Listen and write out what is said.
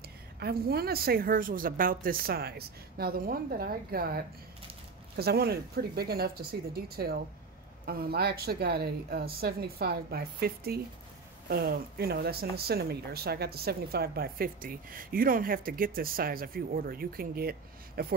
I want to say hers was about this size. Now, the one that I got, because I wanted it pretty big enough to see the detail, I actually got a 75 by 50. You know, that's in the centimeters. So I got the 75 by 50. You don't have to get this size if you order. You can get a